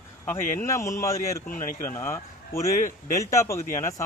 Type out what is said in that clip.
ஆக என்ன முன்மாதிரியாக இருக்கணும்னு நினைக்கிறேன்னா, ஒரு டெல்டா பகுதியான